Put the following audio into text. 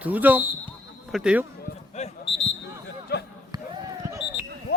2점. 8대6.